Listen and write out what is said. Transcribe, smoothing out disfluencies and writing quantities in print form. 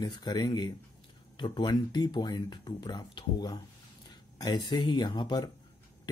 करेंगे तो 20.2 प्राप्त होगा। ऐसे ही यहाँ पर।